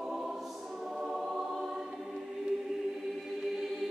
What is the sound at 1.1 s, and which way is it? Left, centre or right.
Music, centre.